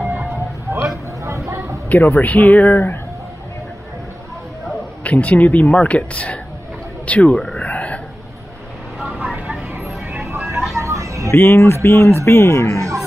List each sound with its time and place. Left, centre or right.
0.0 s a sound: right
1.9 s speech: left
5.0 s speech: left
7.3 s speech: centre
7.6 s a sound: left
9.0 s vehicle: centre
10.3 s vehicle: right
10.8 s a sound: right
11.3 s speech: left
12.7 s music: right